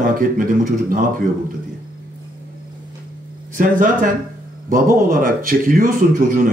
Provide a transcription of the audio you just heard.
Etmedim, bu çocuk ne yapıyor burada diye. Sen zaten baba olarak çekiliyorsun çocuğun.